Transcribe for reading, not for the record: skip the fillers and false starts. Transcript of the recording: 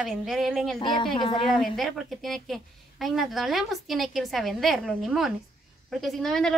A vender él en el día tiene que salir a vender porque tiene que, imagínate, don Lemos tiene que irse a vender los limones, porque si no vende los